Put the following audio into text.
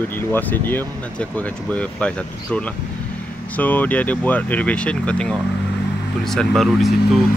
Di luar stadium. Nanti aku akan cuba fly satu drone lah. So dia ada buat renovation, kau tengok tulisan baru di situ.